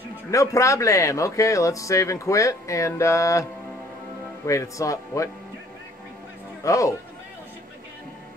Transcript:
No problem. Okay, let's save and quit, and, wait, it's not, what? Oh.